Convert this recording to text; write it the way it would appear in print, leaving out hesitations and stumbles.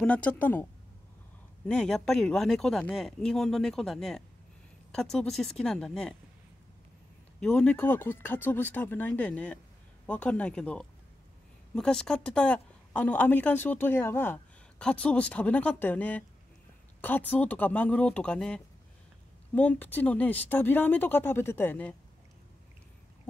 くなっちゃったの。ねえ、やっぱり和猫だね。日本の猫だね。鰹節好きなんだね。洋猫は鰹節食べないんだよね。わかんないけど。昔飼ってたアメリカンショートヘアは、鰹節食べなかったよね。カツオとかマグロとかね。モンプチのね、舌びらめとか食べてたよね。